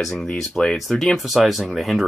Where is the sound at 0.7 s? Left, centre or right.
Centre.